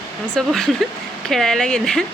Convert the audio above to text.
असं बोलून खेळायला गेले.